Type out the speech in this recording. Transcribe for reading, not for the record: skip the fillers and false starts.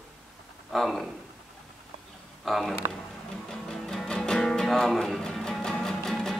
Amen. Amen. Amen.